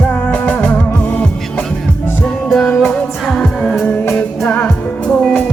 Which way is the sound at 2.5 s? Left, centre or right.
Centre.